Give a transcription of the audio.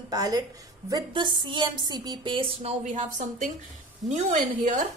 Palette with the CMCP paste. Now we have something new in here.